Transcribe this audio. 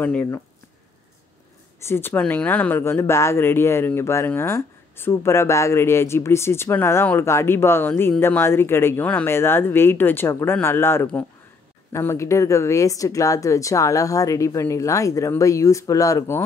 பண்ணிடணும். ஸ்டிச் பண்ணிங்கன்னா நம்மளுக்கு வந்து பேக் ரெடி ஆயிரும். இங்கே பாருங்கள், சூப்பராக பேக் ரெடி ஆயிடுச்சு. இப்படி ஸ்டிச் பண்ணால் தான் உங்களுக்கு அடிபாகம் வந்து இந்த மாதிரி கிடைக்கும். நம்ம ஏதாவது வெயிட் வச்சா கூட நல்லாயிருக்கும். நம்மக்கிட்ட இருக்க வேஸ்ட்டு கிளாத் வச்சு அழகாக ரெடி பண்ணிடலாம். இது ரொம்ப யூஸ்ஃபுல்லாக இருக்கும்.